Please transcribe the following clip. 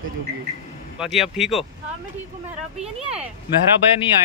जो भी है। बाकी आप ठीक हो? हाँ मैं ठीक हूँ। मेहराब भैया नहीं आए? मेहराब भैया नहीं आए।